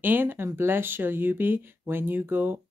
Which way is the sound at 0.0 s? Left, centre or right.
Right.